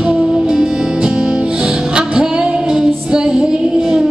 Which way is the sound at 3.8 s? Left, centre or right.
Centre.